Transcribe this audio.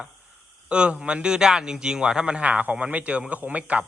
เออ มันดื้อด้านจริงๆว่ะ ถ้ามันหาของมันไม่เจอมันก็คงไม่กลับ